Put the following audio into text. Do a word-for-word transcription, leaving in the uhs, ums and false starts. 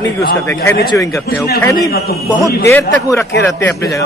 Use करते हैं, खैनी chewing करते हैं। वो खैनी बहुत देर तक वो रखे रहते हैं अपने जगह।